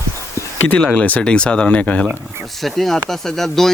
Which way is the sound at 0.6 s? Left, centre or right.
Left.